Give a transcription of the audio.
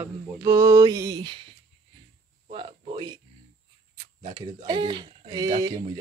Wambui. Wambui. Ndakĩmwĩre.